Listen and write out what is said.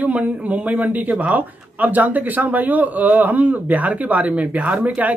मुंबई मंडी के भाव। अब जानते हैं किसान भाइयों हम बिहार के बारे में। बिहार में क्या है?